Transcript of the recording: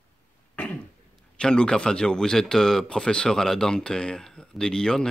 Gianluca Fazio, vous êtes professeur à la Dante di Lione.